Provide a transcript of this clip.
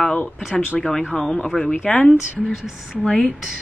Potentially going home over the weekend. And there's a slight